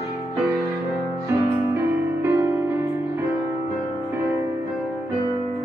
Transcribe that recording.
(no speech)